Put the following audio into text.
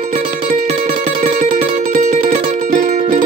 (no speech)